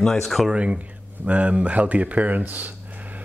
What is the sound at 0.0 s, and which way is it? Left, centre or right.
Speech, centre.